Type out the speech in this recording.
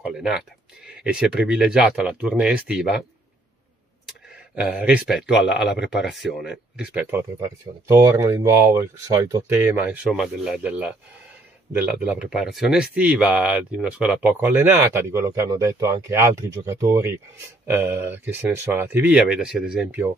Allenata e si è privilegiata la tournée estiva rispetto alla preparazione. Torna di nuovo il solito tema, insomma, della preparazione estiva, di una squadra poco allenata, di quello che hanno detto anche altri giocatori che se ne sono andati via, vedasi ad esempio